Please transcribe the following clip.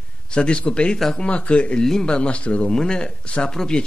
S-a descoperit acum că limba noastră română se apropie.